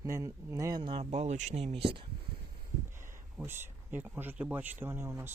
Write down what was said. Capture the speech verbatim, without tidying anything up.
Не, не на балочний міст. Ось, як можете бачити, вони у нас.